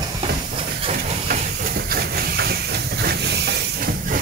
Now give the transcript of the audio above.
(no speech)